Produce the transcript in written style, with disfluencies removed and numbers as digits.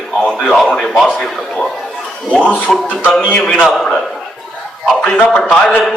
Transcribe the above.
அவன் வந்து அவனுடைய பாஷையில் கத்துவான், ஒரு சொட்டு தண்ணியும் வீணாக்கூடாது. அப்படின்னா இப்ப டாய்லெட்.